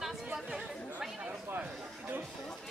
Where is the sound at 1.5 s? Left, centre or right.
Right.